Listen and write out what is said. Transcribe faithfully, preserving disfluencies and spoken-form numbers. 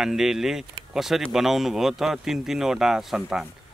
पाण्डेले कसरी बनाउनु भयो त तिन तिनवटा सन्तान?